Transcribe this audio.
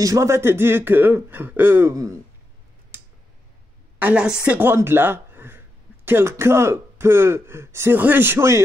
Je m'en vais te dire que à la seconde là, quelqu'un peut se réjouir.